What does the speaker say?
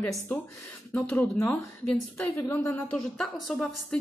gestu. No trudno, więc tutaj wygląda na to, że ta osoba wstydzi.